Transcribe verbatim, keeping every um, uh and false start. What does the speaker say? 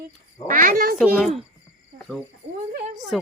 ป้าน้อง สุกไหม สุก สุก.